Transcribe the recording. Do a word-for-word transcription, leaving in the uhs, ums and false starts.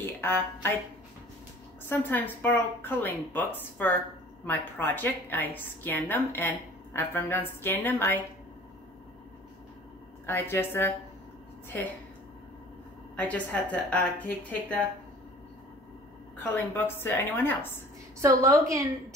Uh, I sometimes borrow coloring books for my project. I scan them, and after I'm done scanning them, I I just uh, I just had to uh, take take the coloring books to anyone else. So Logan